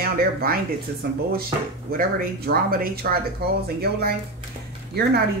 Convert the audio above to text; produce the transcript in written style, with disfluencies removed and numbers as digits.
Now they're binded to some bullshit. Whatever they drama they tried to cause in your life, you're not even.